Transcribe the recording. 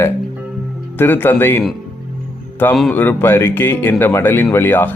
திருத்தந்தையின் தம் விருப்ப அறிக்கை என்ற மடலின் வழியாக.